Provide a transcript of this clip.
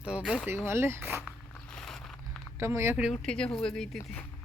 તો બસ એવું હાલે. ટમુ એકડી ઉઠી જ હુએ ગઈ હતી.